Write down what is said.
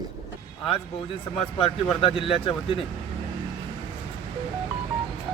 आज बहुजन समाज पार्टी वर्धा जिल्ह्याच्या वतीने.